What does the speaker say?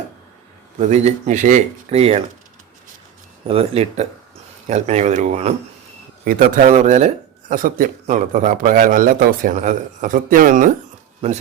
പ്രതിജജ്ഞിഷേ ക്രിയയാണ്. അത് ലിട്ട് ആത്മനേപദ രൂപമാണ്. വിതഥ എന്ന് പറഞ്ഞാൽ അസത്യം എന്നുള്ളത്, തഥാപ്രകാരം അല്ലാത്ത അവസ്ഥയാണ്. അത് അസത്യമെന്ന്.